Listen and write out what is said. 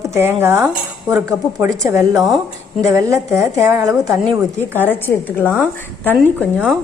தேங்காய், ஒரு கப்பு பொடிச்ச வெல்லம். இந்த வெல்லத்தை தேவையான அளவு தண்ணி ஊற்றி கரைச்சி எடுத்துக்கலாம். தண்ணி கொஞ்சம்.